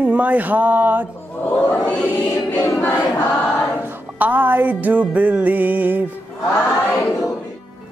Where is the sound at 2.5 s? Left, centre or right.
Left.